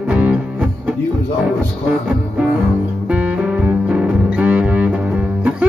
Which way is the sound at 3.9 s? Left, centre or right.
Centre.